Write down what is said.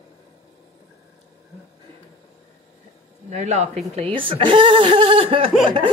No laughing, please.